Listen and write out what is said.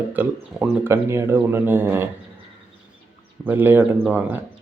ஒன்று கன்னியாடு, ஒன்றுன்னு வெள்ளையாடுன்னுவாங்க.